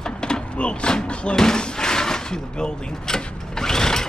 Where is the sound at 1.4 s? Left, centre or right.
Centre.